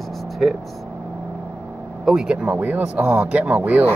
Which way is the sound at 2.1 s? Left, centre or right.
Centre.